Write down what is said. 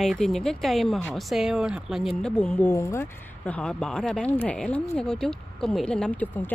Thì những cái cây mà họ sale hoặc là nhìn nó buồn buồn á, rồi họ bỏ ra bán rẻ lắm nha cô chú. Con nghĩ là 50%